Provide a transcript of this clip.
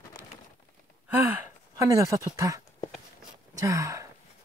아, 환해져서 좋다. 자.